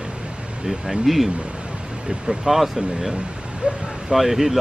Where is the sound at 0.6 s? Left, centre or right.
Centre.